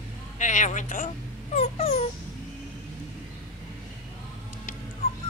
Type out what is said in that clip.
Here we go.